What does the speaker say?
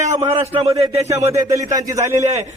महाराष्ट्रामध्ये, देशामध्ये दलितांची झालेली आहे.